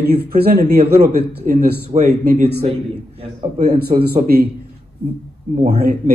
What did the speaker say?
You've presented me a little bit in this way. Maybe it's maybe, yes. And so this will be more.